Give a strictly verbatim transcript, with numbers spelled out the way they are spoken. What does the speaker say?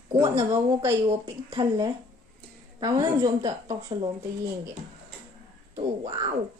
ꯀꯣꯠꯅꯕꯋꯣ ꯀꯩꯋꯣ ꯄꯤꯛ ꯊꯜꯂꯦ꯫ ꯇꯥꯃꯣ, ꯅꯪꯁꯨ ꯑꯝꯇ ꯇꯧꯁꯜꯂꯣ, ꯑꯝꯇ ꯌꯦꯡꯒꯦ꯫ ꯇꯨ ꯋꯥꯎ꯫